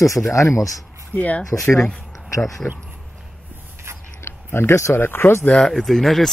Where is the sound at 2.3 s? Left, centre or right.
Left.